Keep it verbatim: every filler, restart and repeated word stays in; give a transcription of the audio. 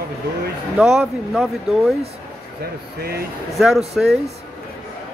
nove nove dois zero seis zero seis.